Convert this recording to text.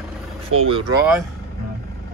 Four-wheel drive.